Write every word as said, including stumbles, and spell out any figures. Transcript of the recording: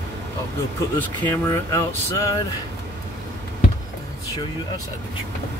I'll go put this camera outside and show you outside picture.